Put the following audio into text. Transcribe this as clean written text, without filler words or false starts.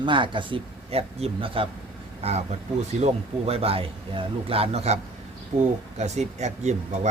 มากระซิบแอดยิ้มนะครับ บัดปูสีลงปูบายบายลูกหลานเนาะครับ ปูกระซิบแอดยิ้มบอกว่า